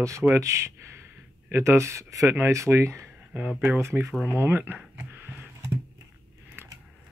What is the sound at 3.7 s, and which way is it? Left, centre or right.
Speech, right.